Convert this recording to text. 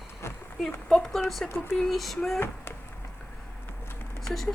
I popcorn sobie kupiliśmy. Coś.